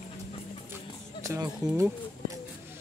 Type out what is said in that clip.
Cha khu.